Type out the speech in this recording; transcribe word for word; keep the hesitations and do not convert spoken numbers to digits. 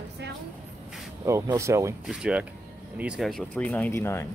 Oh, no selling, just Jack. And these guys are three ninety-nine.